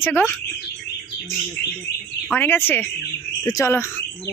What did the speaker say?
গো অনেক আছে, তো চলো।